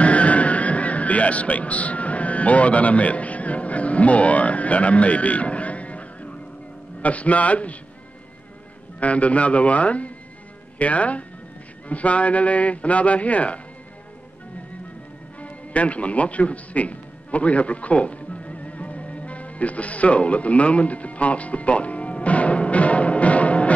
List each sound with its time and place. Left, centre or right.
0.0 s music: left
7.0 s a man's voice: left
9.0 s a man's voice: left
15.4 s music: left